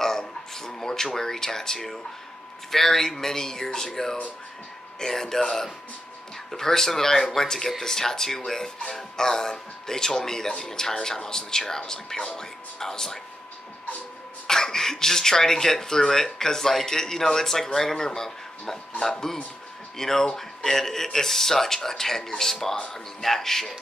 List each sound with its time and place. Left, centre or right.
0.6 s speech: centre
14.5 s speech: centre